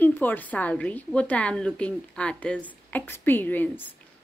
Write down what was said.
For salary, what I am looking at is experience.